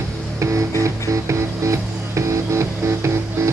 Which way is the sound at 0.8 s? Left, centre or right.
Right.